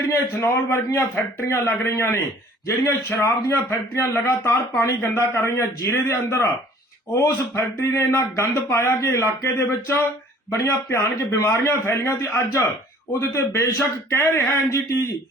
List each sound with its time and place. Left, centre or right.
0.1 s a man's voice: left
7.5 s a man's voice: left